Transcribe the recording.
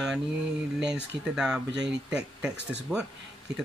Ni lens kita dah berjaya detect teks tersebut. Kita